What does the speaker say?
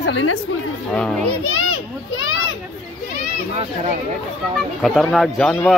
हाँ, खतरनाक जानवर।